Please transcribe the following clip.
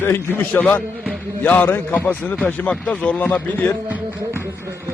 Hüseyin Gümüşalan yarın kafasını taşımakta zorlanabilir.